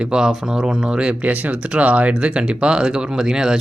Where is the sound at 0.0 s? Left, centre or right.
Centre.